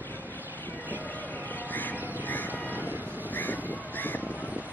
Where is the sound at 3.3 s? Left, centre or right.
Left.